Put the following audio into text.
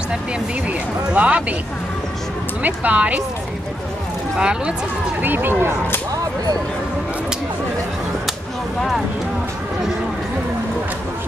Starp tiem diviem. Labi. Nu, met pāri. Pārloci vidiņā.